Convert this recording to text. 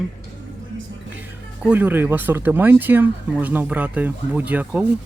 Кольори в асортименті можна обрати будь-яку.